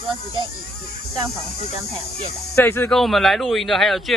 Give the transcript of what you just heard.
桌子跟椅子，帐篷是跟朋友借的。这一次跟我们来露营的还有。